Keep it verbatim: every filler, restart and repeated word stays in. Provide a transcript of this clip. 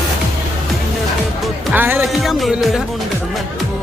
হ্যাঁ, কি কাম করলো এটা?